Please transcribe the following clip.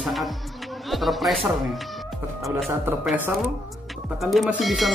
Saat terpressure nih, pada saat terpressure, tertekan dia masih bisa.